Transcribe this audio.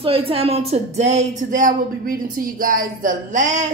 Story time on today. Today I will be reading to you guys the last